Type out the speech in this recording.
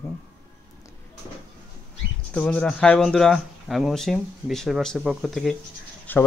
তো বন্ধুরা, হাই বন্ধুরা, আমি অসীম বিশ্বাস বার্সের পক্ষ থেকে সবাই।